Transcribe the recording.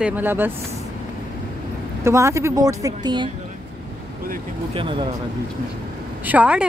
मतलब बस, तो वहाँ से भी बोट्स दिखती हैं। वो देखें वो क्या नजर आ रहा है बीच में, शार्ड है।